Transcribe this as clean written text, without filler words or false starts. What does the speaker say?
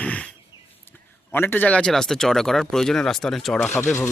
অনেকটা জায়গা আছে রাস্তা চওড়া করার, প্রয়োজনে রাস্তা অনেক চওড়া হবে।